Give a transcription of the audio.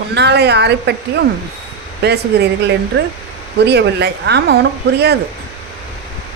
முன்னால் யாரைப்பற்றியும் பேசுகிறீர்கள் என்று புரியவில்லை. ஆமாம், உனக்கு புரியாது.